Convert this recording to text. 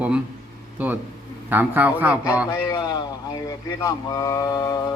ผม โทษถามข่าวข่าวพอ ไปให้พี่น้อง